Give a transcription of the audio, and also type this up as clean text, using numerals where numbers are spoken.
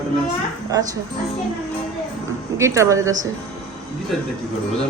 আচ্ছা, guitar বাজাতেছে। Guitar দিয়ে কি করবো?